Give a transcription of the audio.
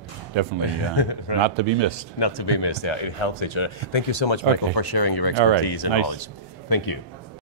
Definitely not to be missed. Not to be missed, yeah. It helps each other. Thank you so much, Michael, for sharing your expertise and knowledge. Thank you.